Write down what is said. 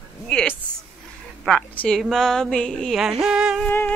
Yes! Back to Mummy and.